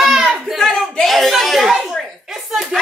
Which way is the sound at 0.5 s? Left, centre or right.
Centre.